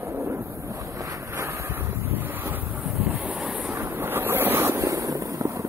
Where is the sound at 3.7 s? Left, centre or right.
Right.